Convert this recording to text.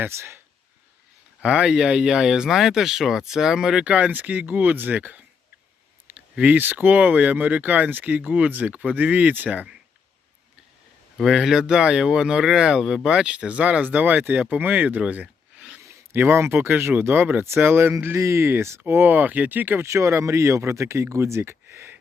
Ай-яй-яй, знаєте що? Це американський гудзик. Військовий американський гудзик. Подивіться. Виглядає вон орел, ви бачите? Зараз давайте я помию, друзі. І вам покажу, добре? Це ленд-ліз. Ох, я тільки вчора мріяв про такий гудзик.